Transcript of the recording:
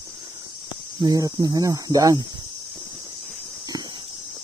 Mahirap ng ano, daan.